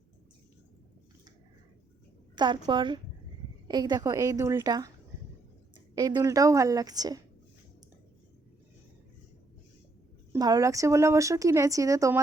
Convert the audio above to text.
তারপর এই দেখো এই দুলটা, এই দুলটাও ভালো লাগছে, ভালো লাগছে বলে অবশ্য কিনেছি। তো তোমার।